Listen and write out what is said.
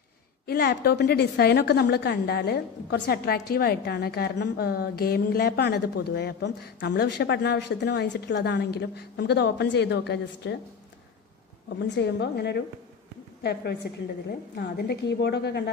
ഈ ലാപ്ടോപ്പിന്റെ ഡിസൈനൊക്കെ നമ്മൾ കണ്ടാൽ കുറച്ച് അട്രാക്റ്റീവായിട്ടാണ്. കാരണം ഗെയിമിംഗ് ലാപ്പാണിത് പൊതുവേ. അപ്പം നമ്മൾ പക്ഷേ പഠനാവശ്യത്തിന് വാങ്ങിച്ചിട്ടുള്ളതാണെങ്കിലും നമുക്കത് ഓപ്പൺ ചെയ്ത് നോക്കാം. ജസ്റ്റ് ഓപ്പൺ ചെയ്യുമ്പോൾ ഇങ്ങനെ ഒരു പേപ്പർ വെച്ചിട്ടുണ്ട് ഇതിൽ. അതിന്റെ കീബോർഡൊക്കെ കണ്ടാൽ.